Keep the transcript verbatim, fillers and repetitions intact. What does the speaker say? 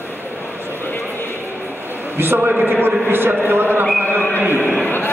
Весовая категория пятьдесят килограмм, ковер три.